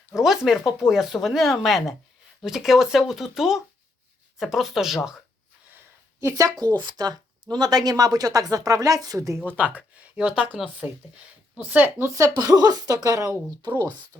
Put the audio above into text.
Розмір по поясу вони на мене. Ну тільки оце отуто, це просто жах. І ця кофта. Ну, треба, мабуть, отак заправляти сюди, отак, і отак носити. Ну це просто караул, просто.